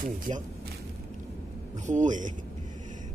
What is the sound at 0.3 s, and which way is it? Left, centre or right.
Speech, right.